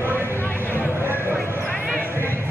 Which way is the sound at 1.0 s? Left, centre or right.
Right.